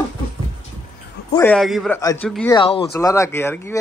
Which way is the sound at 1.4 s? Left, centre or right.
Centre.